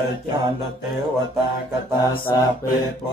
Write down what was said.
Gacchantu devatāgatā. Sabbe